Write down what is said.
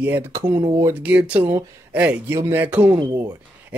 He had the Coon Award to give to him. Hey, give him that Coon Award.